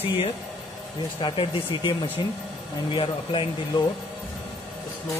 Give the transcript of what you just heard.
See here, we have started the CTM machine and we are applying the load. The slow.